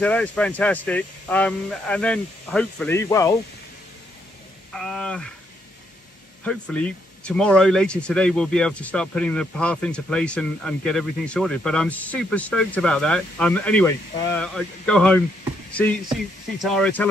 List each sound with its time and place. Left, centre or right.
0.0 s speech: centre
4.7 s speech: centre
6.4 s speech: centre